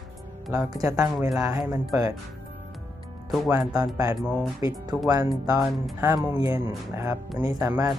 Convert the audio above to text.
เราก็จะตั้งเวลาให้มันเปิด ทุกวันตอน 8 โมง ปิดทุกวันตอน 5 โมงเย็นนะครับ อันนี้สามารถ